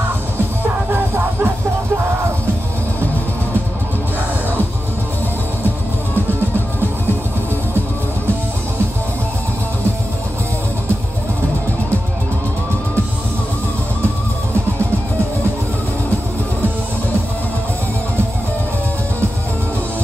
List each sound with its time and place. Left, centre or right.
0.9 s music: right